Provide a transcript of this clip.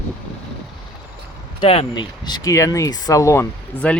Темний шкіряний салон.